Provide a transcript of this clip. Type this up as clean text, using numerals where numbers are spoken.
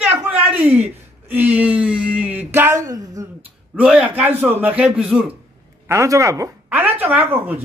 Kunali lawyer counsel Makebi Zulu. Anachokapo? Anachokako kuja.